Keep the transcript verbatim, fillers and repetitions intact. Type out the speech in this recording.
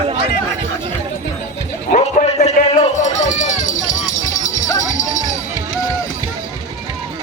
ముప్పై సెకండ్లు.